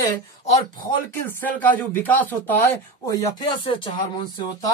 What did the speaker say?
है। और follicle cell का जो विकास होता है वो FSH hormone से होता है।